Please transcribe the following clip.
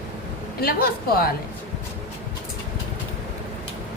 ఇలా పోసుకోవాలి.